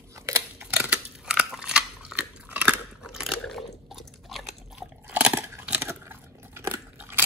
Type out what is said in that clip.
(no speech)